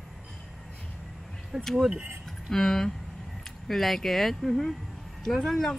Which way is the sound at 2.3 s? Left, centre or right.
Centre.